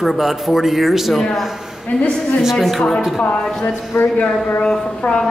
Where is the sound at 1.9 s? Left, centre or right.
Left.